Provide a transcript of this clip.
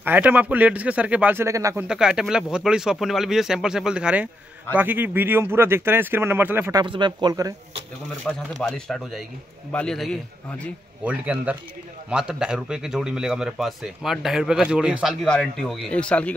Item आपको ladies के sir के बाल से लेकर नाखून तक का आइटम मिला। बहुत बड़ी शॉप होने वाली भैया, सैंपल सैंपल दिखा रहे हैं, बाकी की वीडियो हम पूरा देखते रहे। स्क्रीन पर नंबर चले, फटाफट से आप कॉल करें। देखो मेरे पास यहाँ से बाली स्टार्ट हो जाएगी। बाली आ जाएगी। हाँ जी। गोल्ड के अंदर मात्र 2.5 रुपए की जोड़ी मिलेगा मेरे पास से। मात्र 2.5 रुपए का जोड़ी, 1 साल की गारंटी होगी। 1 साल की।